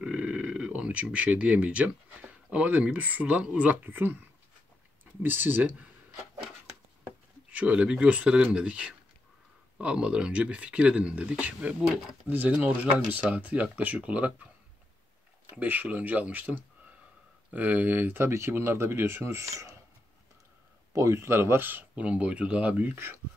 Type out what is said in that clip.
Onun için bir şey diyemeyeceğim. Ama dediğim gibi sudan uzak tutun. Biz size şöyle bir gösterelim dedik. Almadan önce bir fikir edinin dedik. Ve bu Diesel'in orijinal bir saati, yaklaşık olarak 5 yıl önce almıştım. Tabii ki bunlar da biliyorsunuz boyutları var. Bunun boyutu daha büyük.